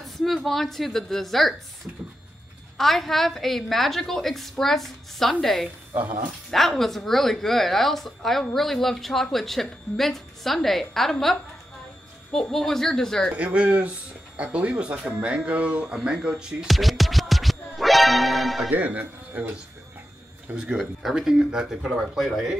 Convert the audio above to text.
Let's move on to the desserts. I have a Magical Express sundae. That was really good. I really love chocolate chip mint sundae. Add 'em up. What was your dessert? It was, I believe it was like a mango cheesesteak. And again, it was good. Everything that they put on my plate, I ate.